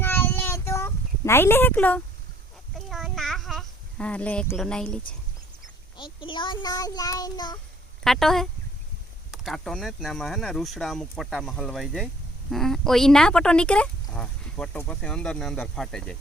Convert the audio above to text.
નાઈ લે એકલો. હા, લે, એકલો નાઈ લે છે. કાંટો હે? કાંટો ને જ ને આમાં હે ને રૂસડા અમુક પટ્ટામાં હલવાઈ જાય. હા, ઓ ઈ ના પટો નીકળે. હા, ઈ પટ્ટો પછી અંદર ને અંદર ફાટે જાય.